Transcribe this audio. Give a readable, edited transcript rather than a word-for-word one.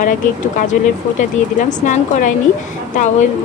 আগে একটু কাজলের ফোঁটা দিয়ে দিলাম। স্নান করায়নি, তাও ওই।